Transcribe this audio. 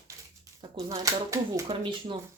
Таку, знаєте, рокову кармічну.